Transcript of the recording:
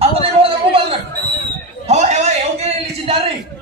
Ato na yung mga mobile. Hawaii, Hawaii, okay, legendary.